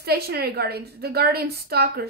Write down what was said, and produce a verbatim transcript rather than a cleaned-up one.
Stationary Guardians, the Guardian Stalkers.